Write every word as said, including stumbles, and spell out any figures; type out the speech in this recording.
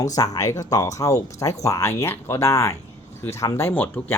สายก็ต่อเข้าซ้ายขวาอย่างเงี้ยก็ได้ คือทำได้หมดทุกอย่าง